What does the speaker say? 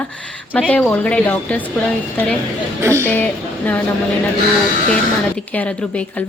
ಮತ್ತು ಒಳಗಡೆ ಡಾಕ್ಟರ್ಸ್ ಕೂಡ ಇರ್ತಾರೆ. ಮತ್ತು ನಮ್ಮನ್ನೇನಾದರೂ ಕೇರ್ ಮಾಡೋದಕ್ಕೆ ಯಾರಾದರೂ ಬೇಕಲ್ವ.